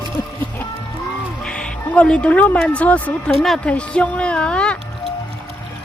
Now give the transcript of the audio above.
Nkauj Lis tus hlub mas ntxhua xuv thawm naj thawm xyoo li os.